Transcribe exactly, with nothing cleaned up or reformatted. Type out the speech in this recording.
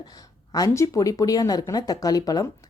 அஞ்சு பொடி பொடியாக நறுக்கின தக்காளி பழம்.